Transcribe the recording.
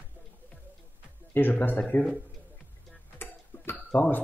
Et je place la cuve dans le